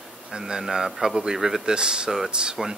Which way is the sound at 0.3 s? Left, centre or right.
Centre.